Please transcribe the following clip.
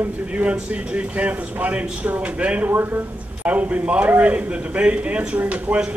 To the UNCG campus. My name is Sterling Vanderwerker. I will be moderating the debate, answering the questions.